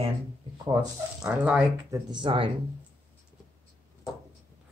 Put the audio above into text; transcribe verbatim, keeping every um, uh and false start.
Because I like the design.